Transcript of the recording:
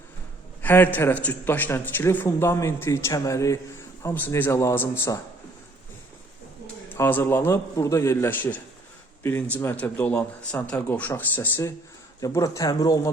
Hər tərəf cütdaşla tikilib, fundamenti, kəməri, hamısı necə lazımdırsa hazırlanıb. Burada yerləşir birinci mərtəbədə olan sanitar qovşaq hissəsi. Yəni bura təmir oluna.